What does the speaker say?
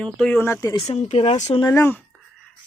Yung tuyo natin, isang piraso na lang.